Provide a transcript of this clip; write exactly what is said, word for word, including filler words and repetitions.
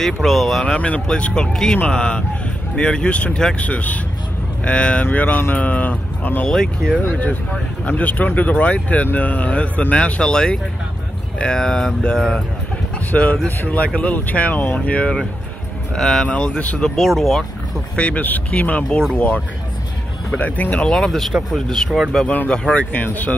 April, and I'm in a place called Kemah near Houston, Texas, and we are on a on a lake here, which is, I'm just turned to the right, and uh, it's the NASA Lake, and uh, so this is like a little channel here, and I'll, this is the boardwalk, famous Kemah boardwalk. But I think a lot of the stuff was destroyed by one of the hurricanes. So.